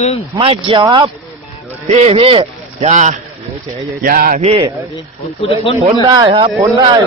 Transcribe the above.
ไม่เกี่ยวครับ พี่ อย่า พี่ กูจะค้น ค้นได้ครับค้นได้